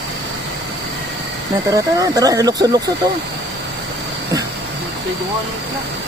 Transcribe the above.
Na, tara, tara, tara, lukso-lukso to.